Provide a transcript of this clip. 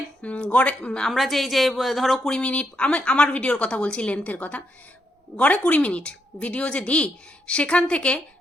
গড়ে আমরা যে এই যে ধরো 20 মিনিট, আমি আমার ভিডিওর কথা বলছি, লেন্থের কথা, গড়ে 20 মিনিট ভিডিও যে দিই, সেখান থেকে।